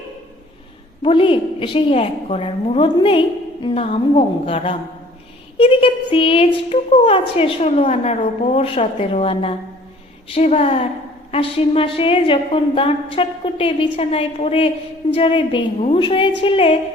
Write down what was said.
বলি, সেই এক করার মুরদ নেই, নাম গঙ্গারাম। এদিকে তেজটুকু আছে 16 আনার ওপর 17 আনা। সেবার আশ্বিন মাসে যখন দাঁত ছটকুটে বিছানায় পড়ে জ্বরে বেহুশ হয়েছিলে।